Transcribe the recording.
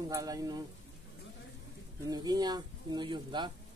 Ngala inu kiña, inu yujnda.